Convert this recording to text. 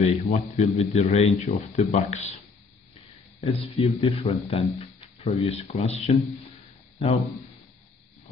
What will be the range of the box? It's few different than previous question. Now,